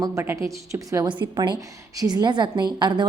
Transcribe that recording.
मग बटाट्याचे चिप्स व्यवस्थितपणे शिजल्या जात नाही. अर्धवट.